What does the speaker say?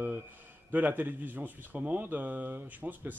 de la télévision suisse romande. Je pense que